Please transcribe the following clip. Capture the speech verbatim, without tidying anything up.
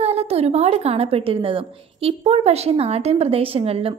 കാലത്ത് ഒരുപാട് കാണപ്പെട്ടിരുന്നതും ഇപ്പോൾ പക്ഷേ നാട്ടിൻ പ്രദേശങ്ങളിലും.